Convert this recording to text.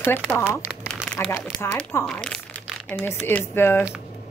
Clipped off. I got the Tide Pods, and this is the